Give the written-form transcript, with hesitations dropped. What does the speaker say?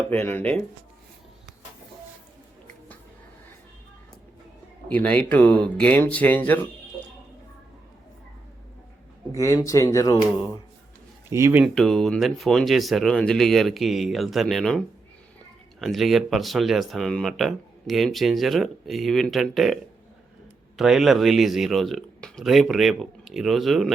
పోయానండి. ఈ night game changer event ఉందని phone చేశారు. అంజలి గారికి వెళ్తాను నేను. అంజలి గారి పర్సనల్ చేస్తానన్నమాట. Game changer event అంటే ట్రైలర్ రిలీజ్ ఈరోజు, రేపు ఈరోజు.